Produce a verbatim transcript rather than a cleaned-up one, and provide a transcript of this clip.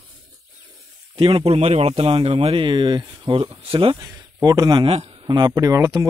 தீவனப்புல் மாதிரி வளர்த்தலாங்கிற மாதிரி ஒரு சிலர் போட்டிருந்தாங்க. ஆனால் அப்படி வளர்த்தும்.